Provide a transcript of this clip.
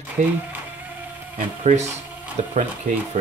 Key and press the print key for